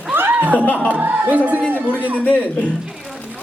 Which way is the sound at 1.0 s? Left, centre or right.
Right.